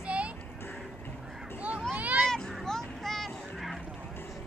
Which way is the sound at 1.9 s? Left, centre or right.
Right.